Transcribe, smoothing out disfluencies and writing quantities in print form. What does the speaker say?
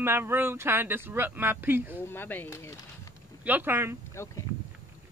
My room trying to disrupt my peace. Oh, my bad. Your turn. Okay.